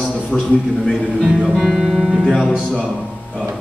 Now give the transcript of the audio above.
The first week in May to do the Dallas.